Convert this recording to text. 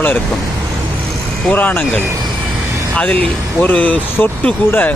இருக்கும் புராணங்கள். அதில் ஒரு சொட்டு கூட.